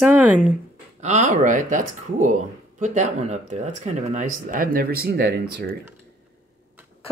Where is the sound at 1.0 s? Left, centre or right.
Right.